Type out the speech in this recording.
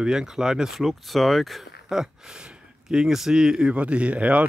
Wie ein kleines Flugzeug ging sie über die Erde.